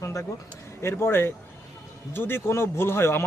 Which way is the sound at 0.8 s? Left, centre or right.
Left.